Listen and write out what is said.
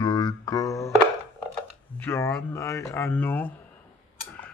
Ka. John ay ano?